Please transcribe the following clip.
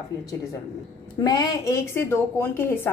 काफ़ी अच्छे रिजल्ट मिले। मैं 1 से 2 कोन के हिसाब।